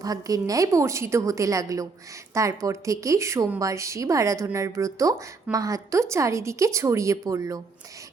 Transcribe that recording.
সৌভাগ্যের ন্যায় বর্ষিত হতে লাগলো। তারপর থেকেই সোমবার শিব আরাধনার ব্রত মাহাত্ম্য চারিদিকে ছড়িয়ে পড়ল।